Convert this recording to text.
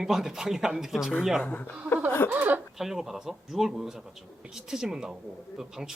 공부하는데 방해 안 되게 조용히 하라고. 탄력을 받아서 6월 모의고사를 봤죠. 키트 지문 나오고 그 방출.